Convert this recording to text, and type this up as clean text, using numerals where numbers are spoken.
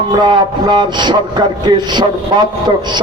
আমরা আপনার সরকারকে সর্বাত্মক।